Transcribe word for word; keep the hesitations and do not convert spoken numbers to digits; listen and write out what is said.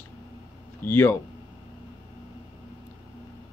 Yo.